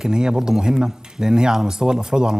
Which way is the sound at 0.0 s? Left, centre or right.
Centre.